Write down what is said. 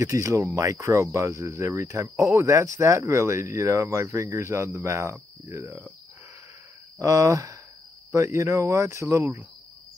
Get these little micro buzzes every time. Oh, that's that village, you know, my finger's on the map, you know. But you know what? It's a little